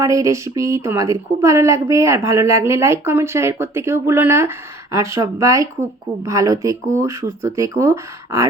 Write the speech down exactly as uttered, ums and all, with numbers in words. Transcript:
এই রেসিপি তোমাদের খুব ভালো লাগবে। আর ভালো লাগলে like, comment, share করতে কেউ ভুলো না। আর সবাই খুব খুব ভালো থেকো, সুস্থ থেকো। আর।